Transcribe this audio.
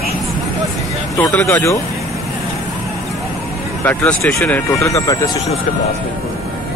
Total का जो petrol station है, टोटल का पेट्रोल स्टेशन उसके पास बिल्कुल।